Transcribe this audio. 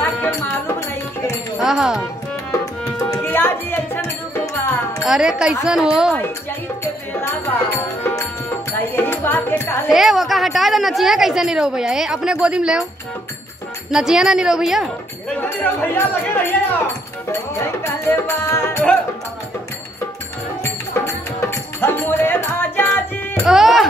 के मालूम नहीं थे हाँ। कि आज ही ऐसन दुख बा। अरे कैसन हो? चैत के बेला बा, त यही बात के कहले। ए वका हटा दे, नचिया कैसे नहीं रहो भैया? ए अपने गोदी में ले, नचिया ना नहीं रहो भैया। भैया लगे रहिए आप। यही कहले बा हमोरे राजा जी। ओ।